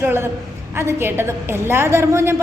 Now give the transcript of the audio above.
ഉള്ളത്. അത് കേട്ടതും എല്ലാ ധർമ്മവും ഞാൻ.